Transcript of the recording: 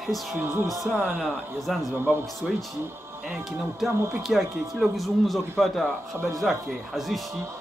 History nzuri sana ya Zanzibar, ambapo kisiwa hichi kina utamu peke yake, kila ukizungumza ukipata habari zake hazishi.